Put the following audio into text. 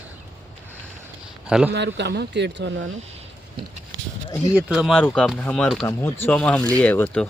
હાલો. મારું કામ હો કેડ થવાનું. એ તો તમારું કામ ને અમારું કામ. હું જ સોમાં લઈ આવ્યો હતો.